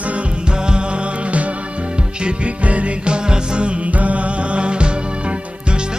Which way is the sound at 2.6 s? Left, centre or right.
Right.